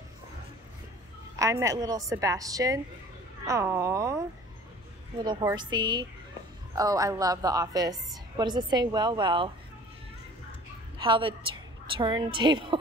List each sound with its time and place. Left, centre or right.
1.3 s speech: centre
5.2 s speech: centre
11.0 s a woman's voice: right